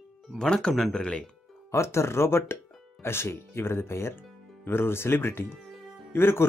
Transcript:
வணக்கம் நண்பர்களே. Author Robert அஷே இவரது பெயர். இவர் ஒரு செலிபிரிட்டி. இவருக்கு ஒரு